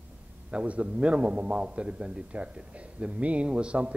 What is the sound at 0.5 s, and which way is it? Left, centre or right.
A man's voice, right.